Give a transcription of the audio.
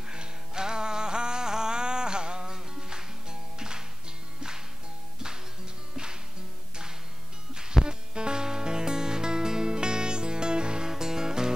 Ah.